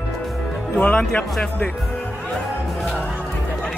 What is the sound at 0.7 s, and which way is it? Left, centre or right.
Speech, left.